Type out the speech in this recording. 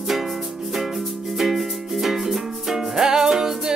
I was